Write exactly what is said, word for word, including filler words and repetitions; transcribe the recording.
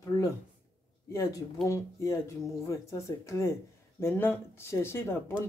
Plein. Il y a du bon, il y a du mauvais, ça c'est clair. Maintenant, cherchez la bonne.